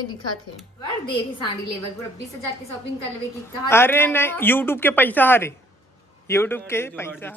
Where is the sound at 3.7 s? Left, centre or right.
Centre.